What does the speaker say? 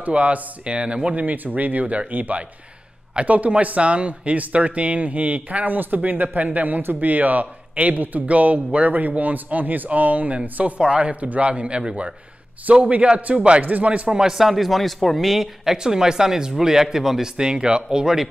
To us and wanted me to review their e-bike. I talked to my son, he's 13, he kind of wants to be independent, wants to be able to go wherever he wants on his own, and so far I have to drive him everywhere. So we got two bikes. This one is for my son, this one is for me. Actually, my son is really active on this thing, already.